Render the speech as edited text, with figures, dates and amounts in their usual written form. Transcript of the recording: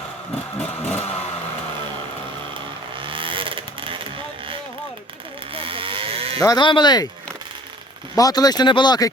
Давай, давай, малий! Багато лишнього не балакай.